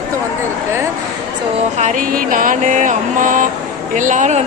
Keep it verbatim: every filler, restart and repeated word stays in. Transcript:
வந்து இருக்குது. ஸோ ஹரி, நான், அம்மா எல்லாரும் வந்து.